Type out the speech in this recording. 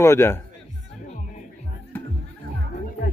Володя.